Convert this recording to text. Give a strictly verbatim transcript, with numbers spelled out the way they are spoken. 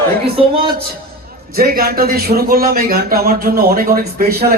Thank you so much. যে গানটা দিয়ে শুরু করলাম, এই গানটা আমার জন্য অনেক অনেক স্পেশাল।